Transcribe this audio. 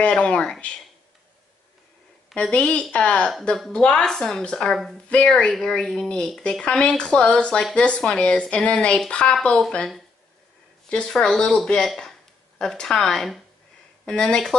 Red Orange. Now the blossoms are very, very unique. They come in closed like this one is, and then they pop open just for a little bit of time, and then they close.